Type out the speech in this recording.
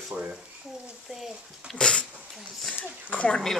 For you. Cornmeal.